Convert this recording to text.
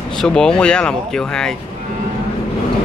Số 4 có giá là 1,2 triệu.